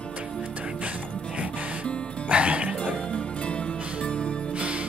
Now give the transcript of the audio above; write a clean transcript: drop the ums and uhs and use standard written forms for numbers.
(no speech)